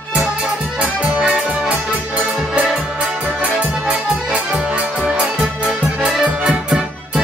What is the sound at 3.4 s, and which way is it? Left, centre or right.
Accordion, right.